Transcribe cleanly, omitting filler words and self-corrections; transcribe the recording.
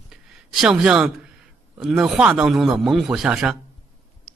像不像那话当中的猛虎下山？